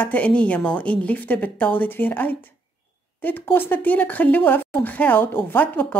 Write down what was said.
In die hemel en liefde betaal dit weer uit. Dit kos natuurlik geloof om geld of wat ook al.